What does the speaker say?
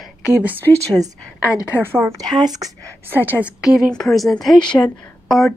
give speeches, and perform tasks such as giving presentation or